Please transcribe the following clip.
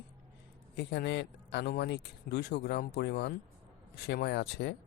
এখানে আনুমানিক 200 গ্রাম পরিমাণ সেমাই আছে।